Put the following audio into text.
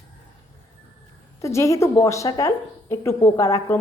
তো যেহেতু বর্ষাকাল, একটু পোকার আক্রমণ।